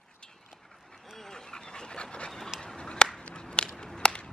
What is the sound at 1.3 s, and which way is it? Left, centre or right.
Dog, left.